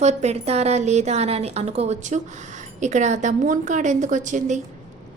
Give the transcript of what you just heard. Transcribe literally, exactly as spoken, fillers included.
Effort పెడతారా లేదా అని అనుకోవచ్చు. ఇక్కడ the moon card ఎందుకు వచ్చింది?